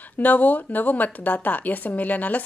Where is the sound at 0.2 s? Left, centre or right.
Left.